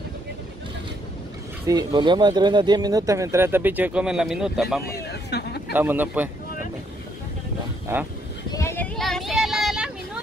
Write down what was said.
Sí, volvemos dentro de unos 10 minutos mientras estos bichos comen la minuta. Vamos. Vámonos pues. ¿Ah? La mía, la de las minutas.